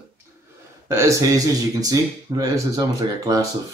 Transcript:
It is hazy, as you can see. It's almost like a glass of